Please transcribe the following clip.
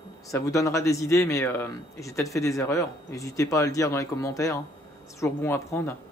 Ça vous donnera des idées, mais j'ai peut-être fait des erreurs. N'hésitez pas à le dire dans les commentaires, hein. C'est toujours bon à prendre.